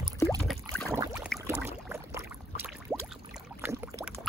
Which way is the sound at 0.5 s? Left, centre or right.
Centre.